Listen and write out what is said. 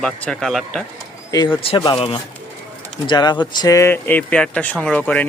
বাচ্চার কালারটা। এই হচ্ছে বাবা মা। যারা হচ্ছে এই পেয়ারটা সংগ্রহ করে।